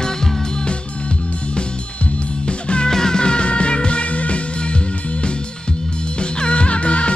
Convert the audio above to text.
(no speech)